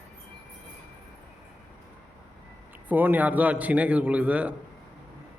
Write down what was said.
Phone யார்தோ அடிச்சுனே இருக்குது போல இருக்குது.